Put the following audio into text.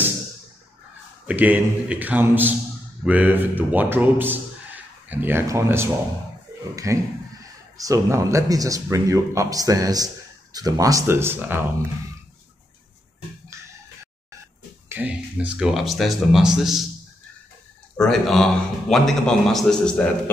Again, it comes with the wardrobes and the aircon as well. Okay, so now let me just bring you upstairs to the masters. Okay, let's go upstairs to the masters. All right, one thing about masters is that